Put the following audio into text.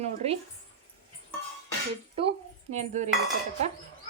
ನೋಡ್ರಿ, ಹಿಟ್ಟು ನೆಂದದ್ರಿ ತನಕ.